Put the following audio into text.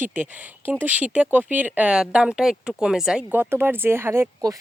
কিন্তু শীতে কপির দামটা একটু কমে যায়। গতবার যে হারে কপি।